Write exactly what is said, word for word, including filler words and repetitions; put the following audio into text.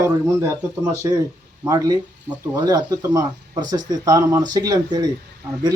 ಅವರು ಮುಂದೆ ಅತ್ಯುತ್ತಮ ಸೇವೆ ಮಾಡಲಿ ಮತ್ತು ಒಳ್ಳೆಯ ಅತ್ಯುತ್ತಮ ಪ್ರಶಸ್ತಿ ಸ್ಥಾನಮಾನ ಸಿಗಲಿ ಅಂತೇಳಿ ನಾನು.